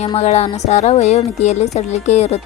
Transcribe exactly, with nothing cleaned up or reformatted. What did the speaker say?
ನಿಯಮಗಳ ಅನುಸಾರ ವಯೋಮಿತಿಯಲ್ಲಿ ಸಡಿಲಿಕೆ ಇರುತ್ತದೆ.